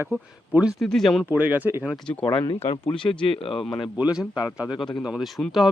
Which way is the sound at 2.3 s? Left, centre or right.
Left.